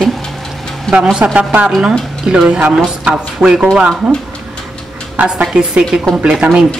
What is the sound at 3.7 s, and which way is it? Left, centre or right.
Speech, right.